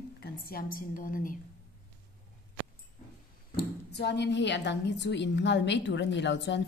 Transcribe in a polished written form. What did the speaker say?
Kan siam chhin dawn a ni. Chuanin hei a dang hi chu in nghal mai tur a ni lo chuan.